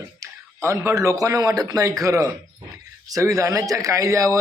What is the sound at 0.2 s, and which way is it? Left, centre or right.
A man's voice, right.